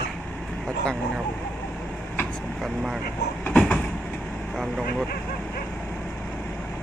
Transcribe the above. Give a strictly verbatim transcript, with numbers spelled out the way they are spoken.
ขาตั้งนะครับ สำคัญมากนะครับ การลงรถ